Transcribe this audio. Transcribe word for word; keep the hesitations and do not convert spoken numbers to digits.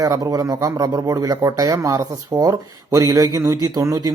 Rubber വില നോക്കാം. Rubber board വില Kottayam R S S four ഒരു കിലോയ്ക്ക് നൂറ്റി തൊണ്ണൂറ്റി.